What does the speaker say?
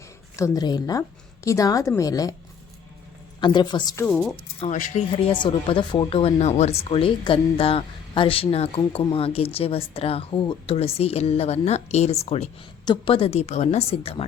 ತೊಂದರೆ ಇಲ್ಲ. ಇದಾದ ಮೇಲೆ ಅಂದರೆ ಫಸ್ಟು ಶ್ರೀಹರಿಯ ಸ್ವರೂಪದ ಫೋಟೋವನ್ನು ಒರೆಸ್ಕೊಳ್ಳಿ. ಗಂಧ, ಅರಿಶಿನ, ಕುಂಕುಮ, ಗೆಜ್ಜೆ ವಸ್ತ್ರ, ಹೂ, ತುಳಸಿ ಎಲ್ಲವನ್ನು ಏರಿಸ್ಕೊಳ್ಳಿ. ತುಪ್ಪದ ದೀಪವನ್ನು ಸಿದ್ಧ.